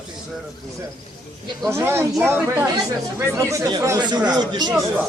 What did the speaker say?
Бажаємо вам зробити Ну, сьогоднішній.